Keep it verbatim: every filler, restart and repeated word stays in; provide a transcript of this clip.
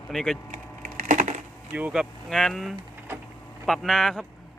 อันนี้ก็ อยู่กับงาน ปรับนาครับ